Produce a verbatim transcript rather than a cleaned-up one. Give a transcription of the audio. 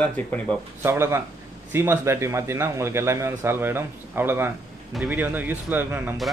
Check பண்ணி பார்ப்போம். So அவ்வளோதான். சிமாஸ் பேட்டரி மாற்றினா உங்களுக்கு எல்லாமே வந்து சால்வ் ஆகிடும். அவ்வளோதான். இந்த வீடியோ வந்து யூஸ்ஃபுல்லாக இருக்கும்னு நம்புகிறேன்.